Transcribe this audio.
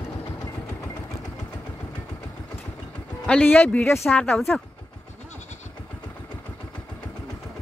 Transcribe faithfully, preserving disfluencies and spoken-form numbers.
अलि यही भिडियो सार्दा हुन्छ।